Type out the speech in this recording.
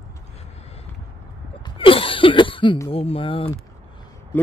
Oh man.